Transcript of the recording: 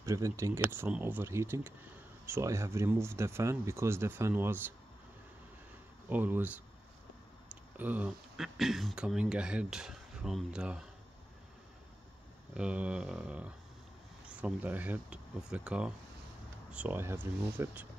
Preventing it from overheating. So I have removed the fan because the fan was always coming ahead from the head of the car, so I have removed it.